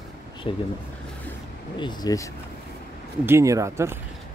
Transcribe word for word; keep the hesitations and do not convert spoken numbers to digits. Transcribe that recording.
Ширину. И здесь генератор.